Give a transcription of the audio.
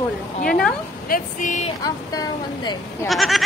You know? Let's see after one day. Yeah.